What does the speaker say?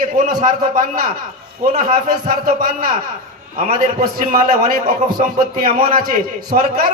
কোনো স্বার্থ পান না, কোনো হাফেজ স্বার্থ পান না। আমাদের পশ্চিমবাংলায় অনেক ওয়াকফ সম্পত্তি এমন আছে, সরকার।